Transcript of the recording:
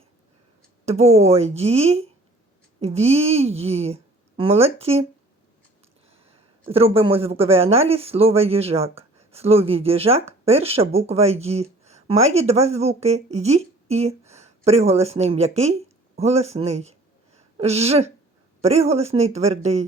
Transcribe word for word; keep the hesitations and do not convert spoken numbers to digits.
Твої, вії. Молодці. Зробимо звуковий аналіз слова їжак. В слові їжак перша буква Ї. Має два звуки Й, І. Приголосний м'який, голосний. Ж. Приголосний твердий.